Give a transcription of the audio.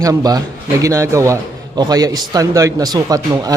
Hamba na ginagawa o kaya standard na sukat ng